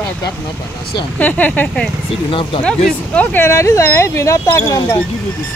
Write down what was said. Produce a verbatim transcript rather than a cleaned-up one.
NAFDAC number. Now see am here. See the NAFDAC. No be Yes. okay, na this one na be NAFDAC number. Yeah, They give you the.